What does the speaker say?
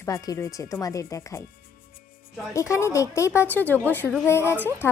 বাকি রয়েছে, তোমাদের দেখাই। এখানে দেখতেই পাচ্ছ যজ্ঞ শুরু হয়ে গেছে।